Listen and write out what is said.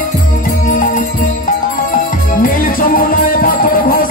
নীল যমুনায় পাথর।